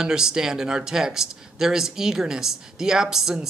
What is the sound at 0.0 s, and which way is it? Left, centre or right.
Speech, centre.